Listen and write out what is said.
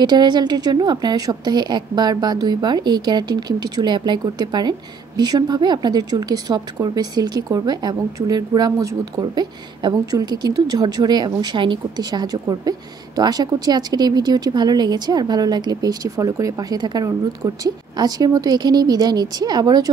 এটা রেজাল্টের জন্য আপনারা সপ্তাহে একবার বা দুইবার এই কেরাটিন ক্রিমটি চুলে অ্যাপ্লাই করতে পারেন। ভীষণভাবে আপনাদের চুলকে সফট করবে, সিল্কি করবে এবং চুলের গোড়া মজবুত করবে এবং চুলকে কিন্তু ঝরঝরে এবং শাইনি করতে সাহায্য করবে। তো আশা করছি আজকের এই ভিডিওটি ভালো লেগেছে, আর ভালো লাগলে পেজটি ফলো করে পাশে থাকার অনুরোধ করছি। আজকের মতো এখানেই বিদায় নিচ্ছি। আবারও।